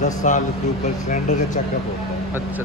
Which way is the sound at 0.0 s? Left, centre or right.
Left.